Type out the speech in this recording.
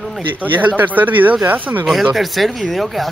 Y es el tercer video que hace, me contó. Es el tercer video que hace.